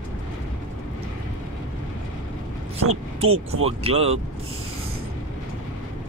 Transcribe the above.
Какво толкова гледат?